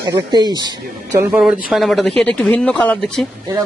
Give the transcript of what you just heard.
1,23,000। চলুন পরবর্তী 6 নাম্বারটা দেখি। এটা একটু ভিন্ন কালার দেখছি। এটা।